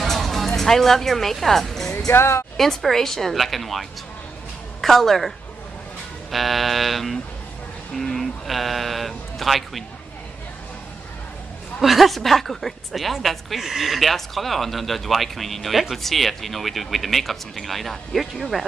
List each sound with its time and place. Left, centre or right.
0.0 s music: centre
0.5 s speech: centre
2.0 s speech: left
2.5 s a woman's voice: centre
4.8 s a woman's voice: centre
6.3 s a woman's voice: centre
11.8 s a woman's voice: centre